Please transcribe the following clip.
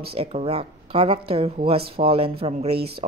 A character who has fallen from grace.